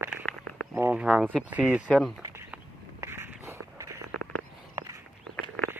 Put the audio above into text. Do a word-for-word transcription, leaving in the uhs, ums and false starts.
มองห่างสิบสี่เซน